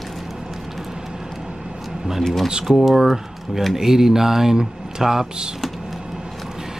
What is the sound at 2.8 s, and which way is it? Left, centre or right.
Speech, centre.